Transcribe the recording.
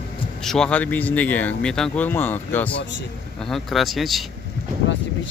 Shu vaqtda benzindagi metan qo'yilmagan, gaz. Вообще. Aha, краска chi? Краска.